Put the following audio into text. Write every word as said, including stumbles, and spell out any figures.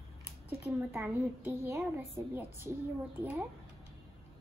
जो कि मुल्तानी मिट्टी ही है और वैसे भी अच्छी ही होती है।